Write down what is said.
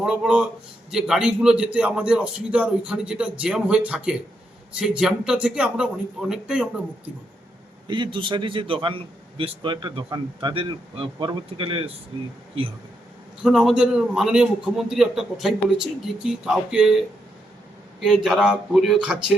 বড় বড় যে গাড়িগুলো যেতে আমাদের অসুবিধা, আর ওইখানে যেটা জ্যাম হয়ে থাকে সেই জ্যামটা থেকে আমরা অনেকটাই আমরা মুক্তি পাবো। এই যে দু সাইডে যে দোকান, বেশ কয়েকটা দোকান, তাদের পরবর্তীকালে কি হবে? এখন আমাদের মাননীয় মুখ্যমন্ত্রী একটা কথাই বলেছে যে কি কাউকে যারা করে খাচ্ছে।